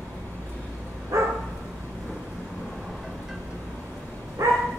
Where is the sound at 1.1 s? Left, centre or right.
Right.